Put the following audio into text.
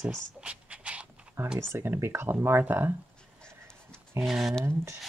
This is obviously going to be called Martha. And